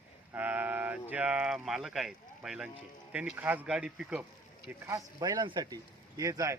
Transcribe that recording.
ज्या मालक आहेत बैलांचे, त्यांनी खास गाडी पिकअप हे खास बैलांसाठी हे जाय.